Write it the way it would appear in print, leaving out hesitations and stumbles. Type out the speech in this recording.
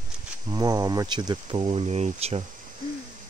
Mamă, ce de păuni aici!